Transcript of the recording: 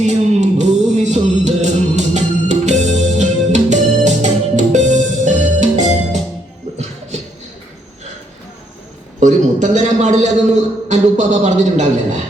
ഭൂമി സുന്ദരം. ഒരു മുത്തം തരാൻ പാടില്ല എന്നൊന്നും എന്റെ ഉപ്പാപ്പ പറഞ്ഞിട്ടുണ്ടാവില്ലല്ലേ?